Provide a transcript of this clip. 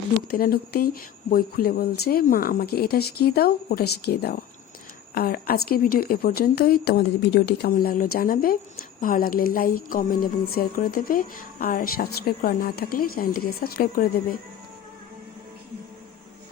ঢুকতে না ঢুকতেই বই খুলে বলছে, মা আমাকে এটা শিখিয়ে দাও, ওটা শিখিয়ে দাও। আর আজকের ভিডিও এ পর্যন্তই। তোমাদের ভিডিওটি কেমন লাগলো জানাবে, ভালো লাগলে লাইক, কমেন্ট এবং শেয়ার করে দেবে। আর সাবস্ক্রাইব করা না থাকলে চ্যানেলটিকে সাবস্ক্রাইব করে দেবে।